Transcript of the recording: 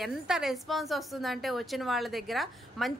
ఎంత రెస్పాన్స్ వస్తుందంటే వచ్చిన వాళ్ళ దగ్గర మంచి.